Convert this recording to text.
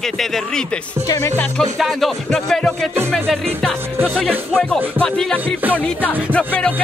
Que te derrites. ¿Qué me estás contando? No espero que tú me derritas. Yo soy el fuego, pa' ti la kriptonita. No espero que